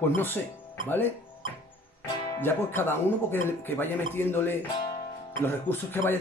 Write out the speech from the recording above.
Pues no sé, ¿vale? Ya pues cada uno porque que vaya metiéndole los recursos que vaya.